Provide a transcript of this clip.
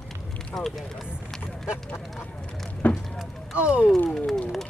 Oh, Dennis. Oh.